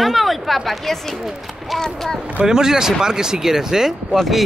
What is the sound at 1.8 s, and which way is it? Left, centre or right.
Speech, centre.